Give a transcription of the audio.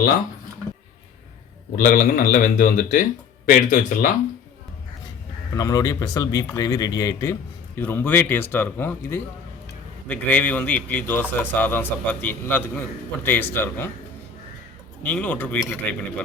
உருளைக்கிழங்கு நல்லா வெந்து வந்துட்டு இப்போ எடுத்து வச்சிடலாம். இப்போ நம்மளுடைய special beef gravy ready ஆகிட்டு இது ரொம்பவே டேஸ்ட்டாக இருக்கும். இந்த கிரேவி வந்து இட்லி, தோசை, சாதம், சப்பாத்தி எல்லாத்துக்குமே ரொம்ப டேஸ்ட்டாக இருக்கும். நீங்களும் ஒரு வீட்டில் ட்ரை பண்ணி பாருங்கள்.